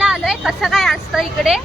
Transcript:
आलोय, कसं काय असतं इकडे.